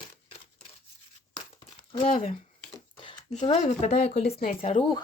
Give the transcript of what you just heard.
Леви. Для левів випадає колісниця. Рух.